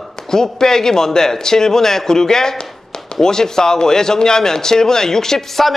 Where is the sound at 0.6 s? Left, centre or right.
Centre.